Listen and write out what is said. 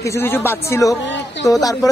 কিছু কিছু বাদ ছিল। তো তারপরে।